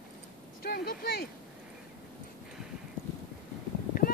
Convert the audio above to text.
Storm, go play. Come